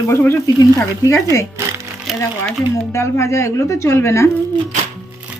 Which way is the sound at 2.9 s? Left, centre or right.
Left.